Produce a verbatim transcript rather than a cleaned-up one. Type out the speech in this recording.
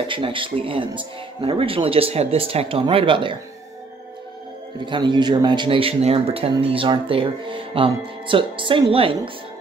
Section actually ends. And I originally just had this tacked on right about there. If you kind of use your imagination there and pretend these aren't there. Um, so same length.